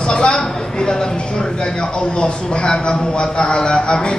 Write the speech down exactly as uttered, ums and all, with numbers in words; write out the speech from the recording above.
Wasallam di dalam surganya Allah Subhanahu wa taala. Amin.